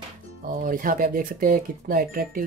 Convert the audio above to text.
और यहाँ पे आप देख सकते हैं कितना अट्रैक्टिव।